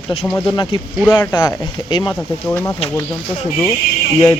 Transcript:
একটা সময় তো নাকি পুরাটা এই মাথা থেকে ওই মাথা পর্যন্ত শুধু ইয়ে।